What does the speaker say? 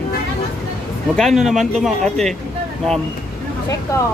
Magkano naman to, ate? Ma'am? Checo.